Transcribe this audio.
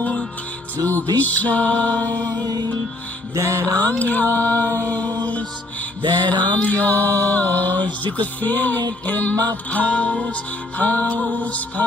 To be sure that I'm yours, that I'm yours. You could feel it in my pulse, pulse, pulse.